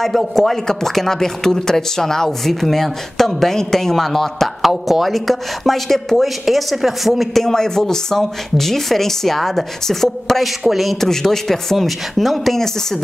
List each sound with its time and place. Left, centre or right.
0.0 s speech: centre